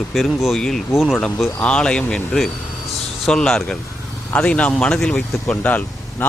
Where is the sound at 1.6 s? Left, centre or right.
Centre.